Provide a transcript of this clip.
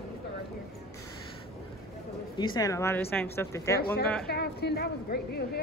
You saying a lot of the same stuff that that one got? $10, great deal.